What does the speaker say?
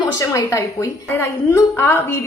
മോശമായിട്ടായി പോയി. അതായത് ഇന്നും ആ വീഡിയോ.